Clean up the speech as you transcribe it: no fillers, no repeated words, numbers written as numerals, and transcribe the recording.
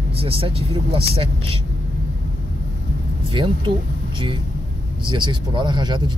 17,7. Vento de 16 por hora, rajada de